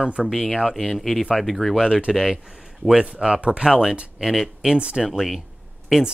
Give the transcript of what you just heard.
From being out in 85-degree weather today with propellant, and it instantly